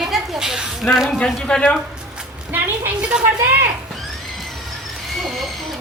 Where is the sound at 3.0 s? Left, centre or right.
Centre.